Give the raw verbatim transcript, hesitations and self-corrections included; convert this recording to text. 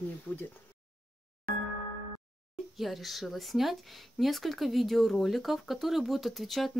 Будет. Я решила снять несколько видеороликов, которые будут отвечать.